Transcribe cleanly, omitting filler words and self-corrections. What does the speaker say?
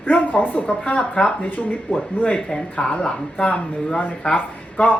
เรื่องของสุขภาพครับในช่วงนี้ปวดเมื่อยแขนขาหลังกล้ามเนื้อนะครับ ก็